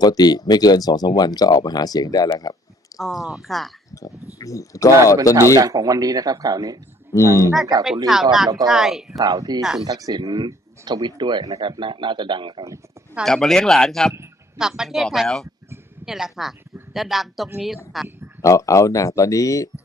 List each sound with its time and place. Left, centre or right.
0.0 s speech: left
3.0 s speech: centre
3.9 s speech: left
4.9 s speech: right
5.6 s speech: right
7.2 s speech: right
8.1 s speech: centre
9.2 s speech: right
9.6 s speech: centre
9.8 s speech: right
13.2 s speech: centre
14.6 s speech: centre
18.4 s speech: left